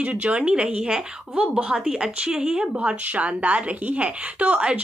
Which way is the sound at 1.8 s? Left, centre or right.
Centre.